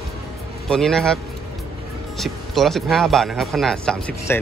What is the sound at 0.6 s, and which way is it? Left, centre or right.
Speech, centre.